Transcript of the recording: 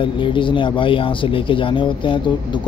Ladies ने अबाए यहाँ से लेके जाने होते हैं तो।